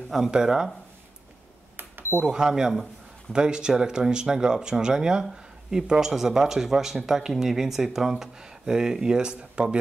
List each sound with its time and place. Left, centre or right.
0.3 s speech: centre
2.2 s speech: centre